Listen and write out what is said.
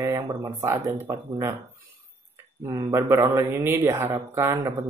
Yang bermanfaat dan tepat guna. Barber online ini diharapkan dapat